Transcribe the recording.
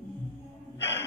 (no speech)